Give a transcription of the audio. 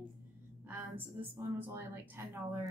So this one was only like $10.